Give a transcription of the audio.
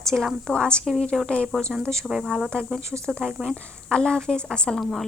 ছিলাম। তো আজকের ভিডিওটা এই পর্যন্ত। সবাই ভালো থাকবেন, সুস্থ থাকবেন। আল্লাহ হাফেজ, আসসালামু আলাইকুম।